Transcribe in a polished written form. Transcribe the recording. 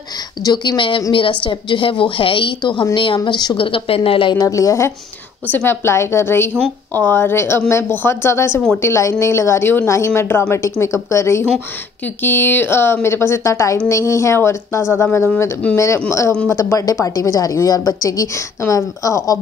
जो कि मैं मेरा स्टेप जो है वो है ही। तो हमने यहाँ पर शुगर का पेन आईलाइनर लिया है, उसे मैं अप्लाई कर रही हूँ। और मैं बहुत ज़्यादा ऐसे मोटी लाइन नहीं लगा रही हूँ, ना ही मैं ड्रामेटिक मेकअप कर रही हूँ, क्योंकि मेरे पास इतना टाइम नहीं है और इतना ज़्यादा मेरे मतलब बर्थडे पार्टी में जा रही हूँ यार बच्चे की, तो मैं।